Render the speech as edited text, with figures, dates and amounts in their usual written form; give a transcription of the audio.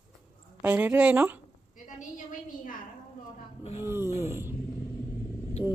ไปเรื่อยๆเนาะ แต่ตอนนี้ยังไม่มีค่ะต้องรอทาง นี่